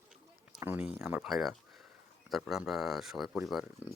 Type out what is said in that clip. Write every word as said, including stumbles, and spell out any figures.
উনি আমার ভাইরা, তারপরে আমরা সবাই পরিবার।